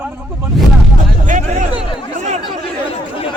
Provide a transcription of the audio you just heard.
ಬಂದಿಲ್ಲ.